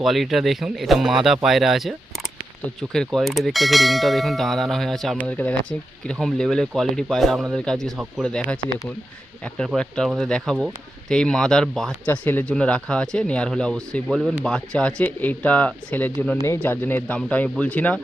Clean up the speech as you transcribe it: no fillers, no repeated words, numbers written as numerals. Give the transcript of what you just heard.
কোয়ালিটিটা দেখুন, এটা মাদা পায়রা আছে। তো চোখের কোয়ালিটি দেখতে পাচ্ছি, রিংটা দেখুন দানা দানা হয়ে আছে। আপনাদেরকে দেখাচ্ছি কীরকম লেভেলের কোয়ালিটি পায়রা আপনাদেরকে আজকে শখ করে দেখাচ্ছি। দেখুন একটার পর একটা আমাদের দেখাবো। তো এই মাদার বাচ্চা সেলের জন্য রাখা আছে, নেওয়ার হলে অবশ্যই বলবেন। বাচ্চা আছে, এইটা সেলের জন্য নেই, যার জন্য এর দামটা আমি বলছি না।